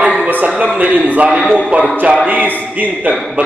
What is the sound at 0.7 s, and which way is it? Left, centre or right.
A man's voice, right.